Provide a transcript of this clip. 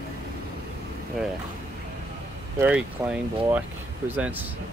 Yeah, very clean bike, presents